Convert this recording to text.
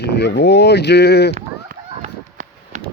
Vogi.